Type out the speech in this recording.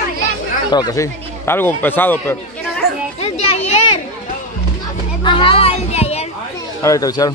Creo que sí. Algo pesado, pero... El de ayer. Ajá, el de ayer. A ver qué le echaron.